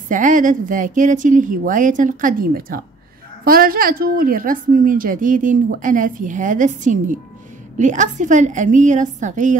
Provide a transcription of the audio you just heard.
استعادت ذاكرتي الهواية القديمة، فرجعت للرسم من جديد وأنا في هذا السن لأصف الأمير الصغير.